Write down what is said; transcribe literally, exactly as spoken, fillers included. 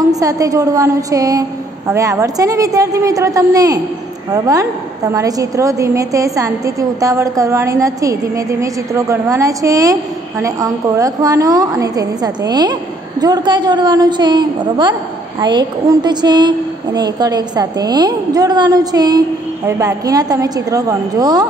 અંક સાથે જોડવાનું છે. હવે આવડશે ને વિદ્યાર્થી મિત્રો તમને? બરાબર? તમારે ચિત્રો ધીમે તે શાંતિથી, ઉતાવળ કરવાની નથી. ધીમે ધીમે ચિત્રો ગણવાના છે અને અંક ઓળખવાનો અને તેની સાથે જોડકા જોડવાનું છે. બરોબર? આ એક ઊંટ છે, એને એકડ એક સાથે જોડવાનું છે. હવે બાકીના તમે ચિત્રો ગણજો.